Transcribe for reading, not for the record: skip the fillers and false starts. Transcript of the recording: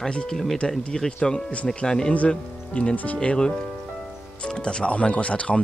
30 Kilometer in die Richtung ist eine kleine Insel, die nennt sich Ærø. Das war auch mein großer Traum,